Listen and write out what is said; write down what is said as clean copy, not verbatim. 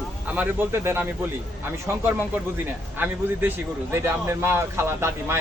আমারে বলতে দেন, আমি বলি। আমি শঙ্কর মঙ্কর বুঝি না, আমি বুঝি দেশি গরু, যেটা আপনার মা খালা দাদি মা।